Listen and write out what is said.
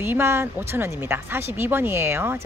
25,000원입니다. 42번이에요.